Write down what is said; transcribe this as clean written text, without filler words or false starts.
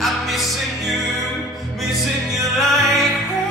I'm missing you like.